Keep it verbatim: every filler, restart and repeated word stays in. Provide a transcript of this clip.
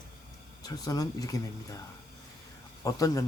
철사는 이렇게 맵니다. 어떤